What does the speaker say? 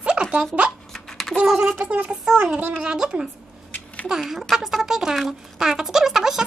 Цифра 5, да? Дима уже у нас просто немножко сонный, время уже обед у нас. Да, вот так мы с тобой поиграли. Так, а теперь мы с тобой сейчас.